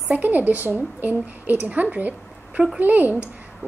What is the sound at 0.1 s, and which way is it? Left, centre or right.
A woman's voice, right.